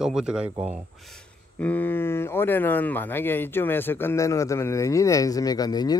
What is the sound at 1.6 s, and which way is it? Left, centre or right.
Speech, centre.